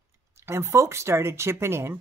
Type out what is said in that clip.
And folks started chipping in.